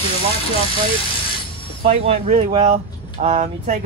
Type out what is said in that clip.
To the Lockjaw fight. The fight went really well. You take